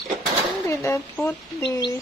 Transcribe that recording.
Where did I put this?